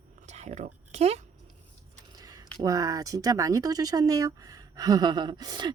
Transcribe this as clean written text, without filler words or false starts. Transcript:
자, 요렇게. 와, 진짜 많이도 주셨네요.